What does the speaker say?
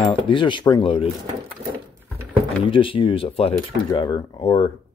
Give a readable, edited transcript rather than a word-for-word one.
Now, these are spring-loaded, and you just use a flathead screwdriver, or